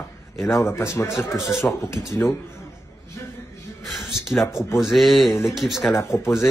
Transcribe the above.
Et là, on va pas se mentir que ce soir, Pochettino, ce qu'il a proposé, l'équipe, ce qu'elle a proposé,